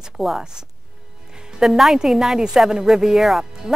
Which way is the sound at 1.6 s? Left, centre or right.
Centre.